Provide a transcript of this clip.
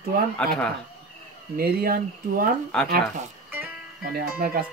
টুয়ান আঠা। মেরিয়ান টুয়ান আঠা। মানে আপনার কাছ।